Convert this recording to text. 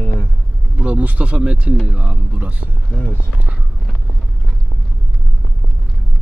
Bura Mustafa Metin'in evi abi burası. Evet.